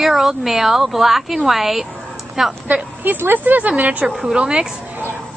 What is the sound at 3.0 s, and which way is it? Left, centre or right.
Speech, right.